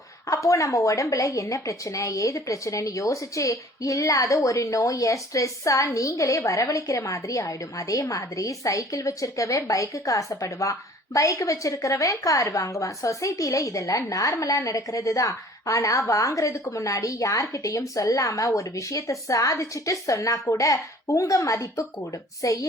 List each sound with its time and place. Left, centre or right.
0.4 s a woman's voice: left